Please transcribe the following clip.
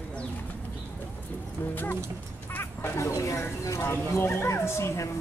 You all won't get to see him.